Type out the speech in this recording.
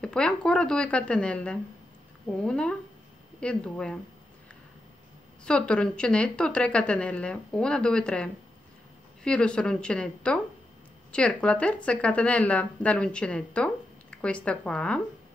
E poi ancora 2 catenelle, 1 e 2. Sotto l'uncinetto 3 catenelle, 1, 2, 3. Filo sull'uncinetto, cerco la terza catenella dall'uncinetto, questa qua.